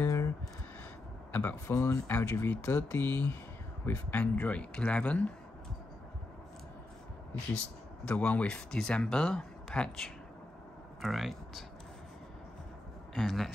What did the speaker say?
About phone, LG V30 with Android 11. This is the one with December patch. Alright, and let's